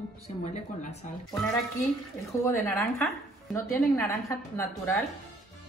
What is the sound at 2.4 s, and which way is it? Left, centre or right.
A woman's voice, centre.